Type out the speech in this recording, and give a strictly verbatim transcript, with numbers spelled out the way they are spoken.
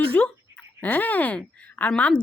জুজু। হ্যাঁ, আর মাম।